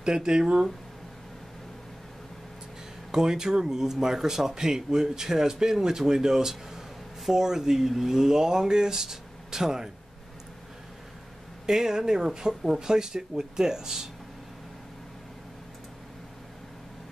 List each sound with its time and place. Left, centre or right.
0.0 s speech: centre
3.1 s speech: centre
11.6 s speech: centre